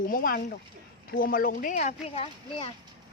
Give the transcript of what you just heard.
เมื่อวานทัวร์มาลงเนี่ยพี่คะเนี่ย